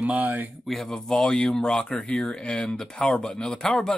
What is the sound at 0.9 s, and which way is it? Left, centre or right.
Speech, centre.